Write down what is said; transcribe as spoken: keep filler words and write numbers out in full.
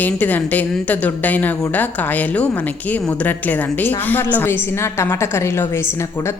ఏంటిదంటే ఎంత దొడ్డైనా కూడా కాయలు మనకి ముదరట్లేదండి. సాంబార్లో వేసిన, టమాటా కర్రీలో వేసినా కూడా.